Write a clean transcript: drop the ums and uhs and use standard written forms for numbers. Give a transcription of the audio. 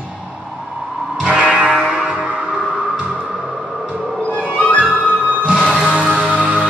(no speech)